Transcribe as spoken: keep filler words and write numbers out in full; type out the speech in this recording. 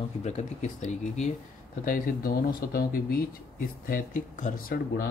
की प्रकृति किस तरीके की है तथा इसे दोनों सतहों के बीच स्थैतिक घर्षण गुणांक।